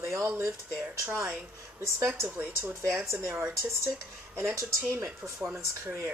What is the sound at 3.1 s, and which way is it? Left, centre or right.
Speech, right.